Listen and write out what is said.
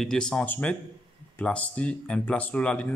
2 santimet, plas li enn plas lor lalign.